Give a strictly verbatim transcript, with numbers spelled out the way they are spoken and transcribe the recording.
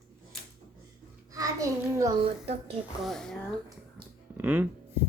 사진 이거 어떻게 꺼요? 응?